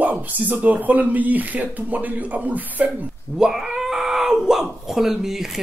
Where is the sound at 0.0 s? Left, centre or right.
Right.